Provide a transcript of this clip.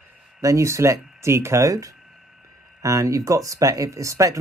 Then you select decode, and you've got Spectrum.